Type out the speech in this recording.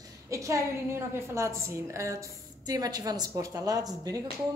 Ik ga jullie nu nog even laten zien. Het themaatje van de sport dat laatst binnengekomen.